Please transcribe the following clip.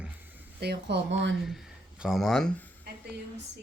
Ito yung common. Common. Ito yung